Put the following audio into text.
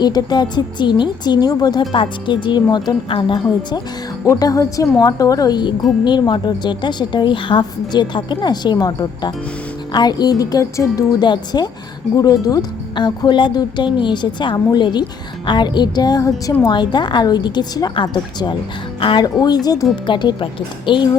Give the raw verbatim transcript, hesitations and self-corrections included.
এটাতে আছে চিনি, চিনিও বোধহয় পাঁচ কেজির মতন আনা হয়েছে। ওটা হচ্ছে মটর, ওই ঘুগনির মটর যেটা, সেটা ওই হাফ যে থাকে না সেই মটরটা। আর এইদিকে হচ্ছে দুধ আছে, গুঁড়ো দুধ, খোলা দুধটাই নিয়ে এসেছে আমুলেরই। আর এটা হচ্ছে ময়দা, আর ওইদিকে ছিল আতপ চাল, আর ওই যে ধূপকাঠির প্যাকেট। এই।